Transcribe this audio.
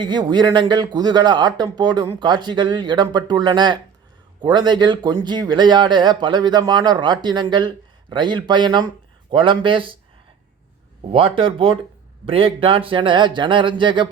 உயிரினங்கள் குதூகல ஆட்டம் போடும் காட்சிகள் இடம்பெற்றுள்ளன. குழந்தைகள் கொஞ்சி விளையாட பலவிதமான ராட்டினங்கள், ரயில் பயணம், Columbus, water board, break dance என ஜனரஞ்சக.